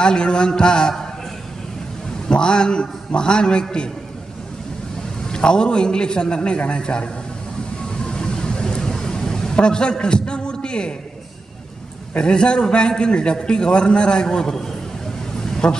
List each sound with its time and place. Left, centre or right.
0.0 s a man's voice: left
2.2 s a man's voice: left
5.3 s a man's voice: left
8.0 s vehicle: centre
12.2 s a man's voice: left
15.5 s vehicle: centre